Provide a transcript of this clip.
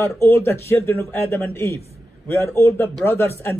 Are all the children of Adam and Eve. We are all the brothers and